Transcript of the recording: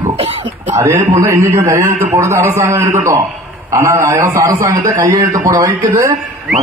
அதே போல இன்னைக்கும் கையெழுத்து போடுறது அரசாங்கம் இருக்கட்டும், ஆனா அரசாங்கத்தை கையெழுத்து போட வைக்குது.